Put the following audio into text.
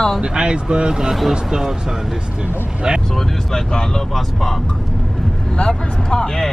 The iceberg and those stuffs and this thing. Right? So this is like our Lovers Park. Lovers Park. Yeah.